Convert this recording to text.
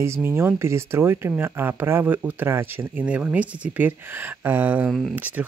Изменен перестройками, а правый утрачен. И на его месте теперь